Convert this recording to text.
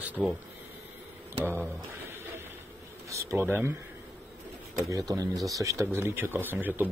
S plodem, takže to není zase tak zlý, čekal jsem, že to